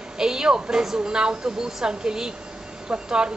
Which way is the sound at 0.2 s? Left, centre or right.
Centre.